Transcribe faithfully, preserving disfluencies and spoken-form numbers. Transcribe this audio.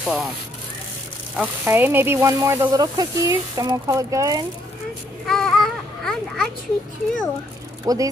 Okay, maybe one more of the little cookies, then we'll call it good. Uh, I, I, I treat two. Well, these